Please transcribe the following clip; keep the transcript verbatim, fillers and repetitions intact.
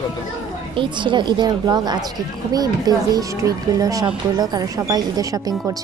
এই ছিল ঈদের ব্লগ। আজকে খুবই বিজি স্ট্রিটগুলো সবগুলো, কারণ সবাই ঈদের শপিং করছে।